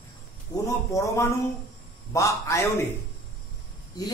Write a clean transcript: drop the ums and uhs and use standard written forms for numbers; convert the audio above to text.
কোনো পরমাণু বা আয়নের।